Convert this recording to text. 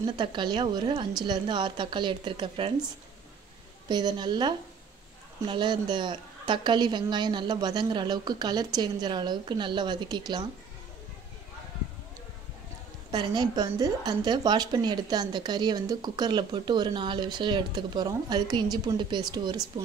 சின்ன தக்காளியாக ஒரு 5லேருந்து 6 தக்காளி எடுத்திருக்கேன் ஃப்ரெண்ட்ஸ். இப்போ இதை நல்லா நல்லா இந்த தக்காளி வெங்காயம் நல்லா வதங்குற அளவுக்கு, கலர் சேஞ்சுற அளவுக்கு நல்லா வதக்கிக்கலாம். பாருங்கள், இப்போ வந்து அந்த வாஷ் பண்ணி எடுத்த அந்த கறியை வந்து குக்கரில் போட்டு ஒரு 4 விசில் எடுத்துக்க போகிறோம். அதுக்கு இஞ்சி பூண்டு பேஸ்ட்டு 1 ஸ்பூன்.